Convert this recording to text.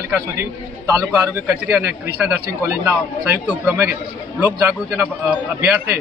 પાલિકા સુધી તાલુકા આરોગ્ય કચેરી અને કૃષ્ણા નર્સિંગ કોલેજના સંયુક્ત ઉપક્રમે લોક જાગૃતિના અભ્યાર્થે.